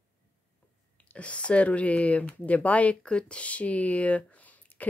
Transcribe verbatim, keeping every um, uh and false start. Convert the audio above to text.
Săruri de baie, cât și